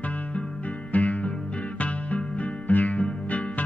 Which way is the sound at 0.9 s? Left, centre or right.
Left.